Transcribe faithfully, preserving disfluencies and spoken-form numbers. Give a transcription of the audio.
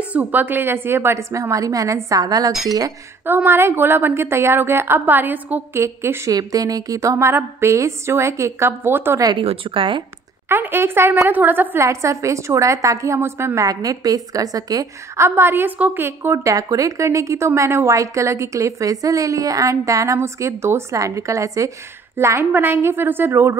Super clay जैसी है, but इसमें हमारी मेहनत ज़्यादा लगती है। तो हमारा एक गोला बनके तैयार हो गया। अब बारी इसको केक के शेप देने की। तो हमारा बेस जो है केक का वो तो रेडी हो चुका है। एंड एक साइड मैंने थोड़ा सा फ्लैट सरफेस छोड़ा है ताकि हम उसमें मैग्नेट पेस्ट कर सके। अब बारी है इसको केक को डेकोरेट करने की। तो मैंने व्हाइट कलर की क्ले फिर से ले ली है एंड then हम उसके दो सिलेंड्रिकल ऐसे लाइन बनाएंगे, फिर उसे रोल।